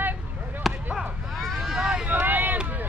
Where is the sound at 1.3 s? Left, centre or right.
Centre.